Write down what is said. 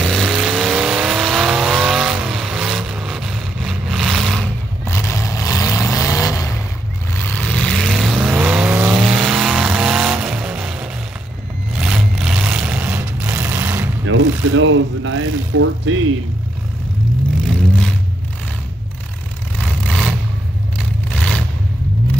Nose to nose, the 9 and 14.